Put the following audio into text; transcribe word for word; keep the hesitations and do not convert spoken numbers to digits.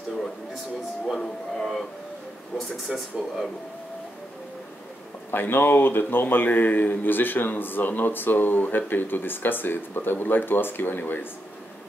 And this was one of our most successful albums. I know that normally musicians are not so happy to discuss it, but I would like to ask you anyways.